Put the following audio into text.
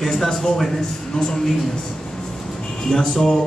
Estas jóvenes no son niñas, ya son.